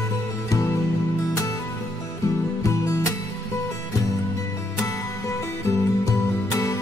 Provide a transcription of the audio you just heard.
(no speech)